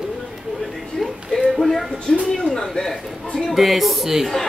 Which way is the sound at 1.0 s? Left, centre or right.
Centre.